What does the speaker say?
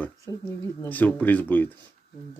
Чтоб не видно было. Сюрприз будет. Да.